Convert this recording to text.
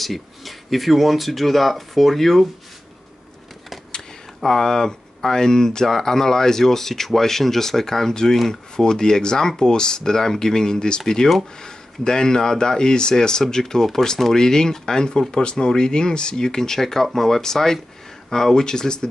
If you want to do that for you and analyze your situation just like I'm doing for the examples that I'm giving in this video, then that is a subject to a personal reading. And for personal readings, you can check out my website, which is listed